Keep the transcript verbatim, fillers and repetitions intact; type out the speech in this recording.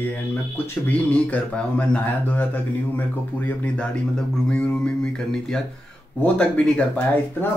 And मैं कुछ भी नहीं कर पाया हूँ, मैं नहाया धोया तक नहीं हूँ। मेरे को पूरी अपनी दाढ़ी मतलब ग्रूमिंग व्रूमिंग भी करनी थी आज, वो तक भी नहीं कर पाया। इतना।